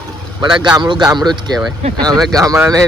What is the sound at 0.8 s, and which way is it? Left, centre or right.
Speech, centre.